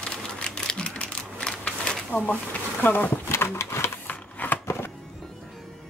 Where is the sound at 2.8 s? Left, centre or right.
Left.